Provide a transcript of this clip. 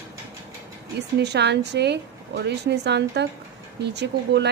इस निशान से और इस निशान तक नीचे को गोलाई।